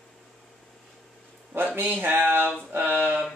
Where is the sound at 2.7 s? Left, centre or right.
Right.